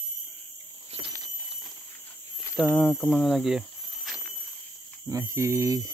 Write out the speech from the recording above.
Kita kemana lagi ya? Masih.